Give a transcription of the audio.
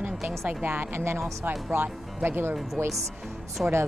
And things like that. And then also I brought regular voice sort of.